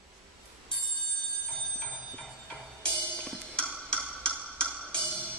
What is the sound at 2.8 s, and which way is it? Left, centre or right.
Music, left.